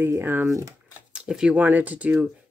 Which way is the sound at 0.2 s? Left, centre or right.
Right.